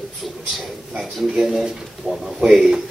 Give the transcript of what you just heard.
组成。那今天呢，我们会。